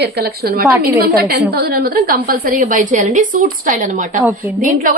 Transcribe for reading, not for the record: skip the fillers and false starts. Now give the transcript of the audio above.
Collection అనమాట. Party wear minimum గా 10,000 మాత్రం కంపల్సరీగా బై చేయాలండి. సూట్ స్టైల్ అనమాట. దీంట్లో.